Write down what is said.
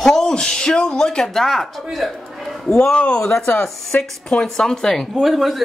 Oh shoot, look at that! How big is it? Whoa, that's a 6 point something. What was it?